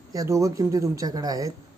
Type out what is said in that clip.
या दोघं किमती तुमच्याकडे आहेत.